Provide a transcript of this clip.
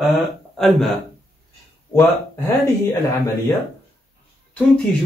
الماء. وهذه العملية تنتج.